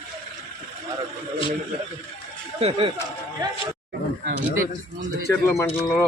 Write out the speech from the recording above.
ఎచ్చెర్ల మండలంలో.